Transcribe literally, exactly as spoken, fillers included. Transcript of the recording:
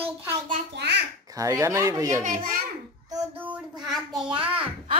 नहीं खाएगा क्या? खाएगा नहीं भैया भी। तो दूर भाग गया।